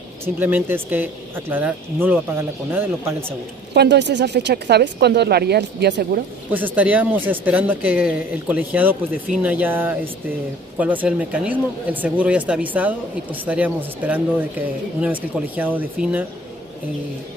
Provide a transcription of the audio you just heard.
Simplemente es que aclarar, no lo va a pagar la CONADE, lo paga el seguro. ¿Cuándo es esa fecha? ¿Sabes cuándo lo haría el vía seguro? Pues estaríamos esperando a que el colegiado pues defina ya cuál va a ser el mecanismo. El seguro ya está avisado y pues estaríamos esperando de que una vez que el colegiado defina el